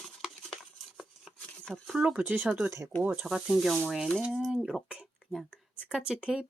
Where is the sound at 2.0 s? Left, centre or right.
Right.